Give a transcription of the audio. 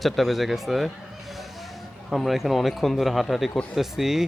4টা বেজে গেছে। আমরা এখানে অনেকক্ষণ ধরে হাঁটাহাঁটি করতেছি।